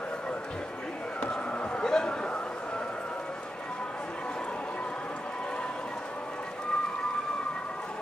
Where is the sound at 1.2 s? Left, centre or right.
Left.